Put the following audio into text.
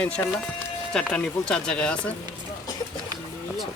ইনশাল্লাহ। চারটা নিপুল চার জায়গায় আছে। আচ্ছা।